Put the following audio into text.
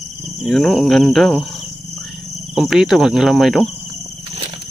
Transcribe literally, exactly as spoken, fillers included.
Yun oh, ang ganda oh. Kompleto maglamay dong.